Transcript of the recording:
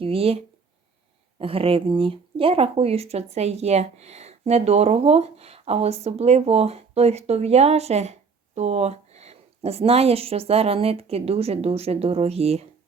Гривні. Я рахую, що це є недорого, а особливо той, хто в'яже, то знає, що зараз нитки дуже-дуже дорогі.